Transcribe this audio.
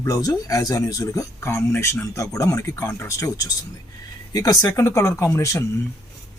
Blouse as on యూజువల్గా combination అంతా కూడా మనకి కాంట్రాస్టే వచ్చేస్తుంది. ఇక second colour combination.